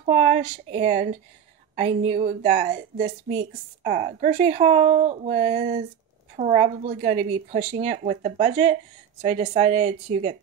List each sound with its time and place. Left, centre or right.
0.0 s a woman's voice: right